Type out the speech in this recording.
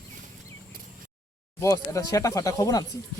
বস, এটা সেটা ফাটা খবর আনছি।